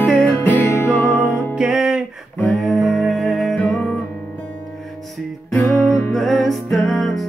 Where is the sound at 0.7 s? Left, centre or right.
Left.